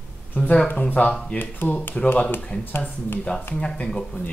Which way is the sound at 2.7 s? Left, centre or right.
Left.